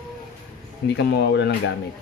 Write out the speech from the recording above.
Hindi ka mawawala ng gamit.